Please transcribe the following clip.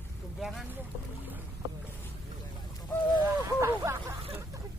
Tumbangan kok.